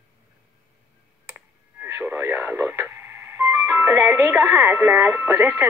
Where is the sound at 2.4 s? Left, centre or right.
Right.